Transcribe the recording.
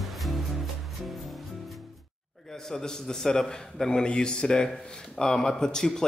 Alright guys, so this is the setup that I'm going to use today. I put two plates.